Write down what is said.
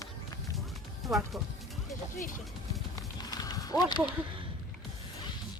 Łatwo. Rzeczywiście. Łatwo.